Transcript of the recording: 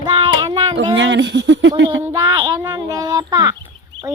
ได้อันนั้น อมยังอันนี้ บ่เห็นได้อันนั้นเลยปะ